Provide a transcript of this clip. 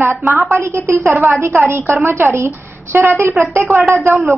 महापालिकेतील सर्व अधिकारी, कर्मचारी शहरातील प्रत्येक वार्डात जाऊन.